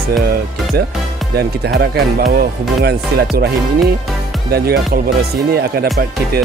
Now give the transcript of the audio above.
Kita dan kita harapkan bahawa hubungan silaturahim ini dan juga kolaborasi ini akan dapat kita.